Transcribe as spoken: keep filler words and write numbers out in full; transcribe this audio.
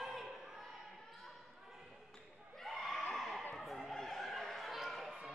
But they're not as.